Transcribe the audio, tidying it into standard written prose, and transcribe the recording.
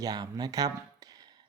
ยามนะครับ